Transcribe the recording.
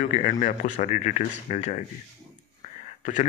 के एंड में आपको सारी डिटेल्स मिल जाएगी। तो चलिए।